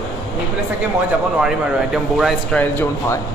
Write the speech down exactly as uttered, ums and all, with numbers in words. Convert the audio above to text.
সেইফালে চাগে মই যাব নোৱাৰিম আৰু, একদম পূৰা ষ্টাইল জোন হয়।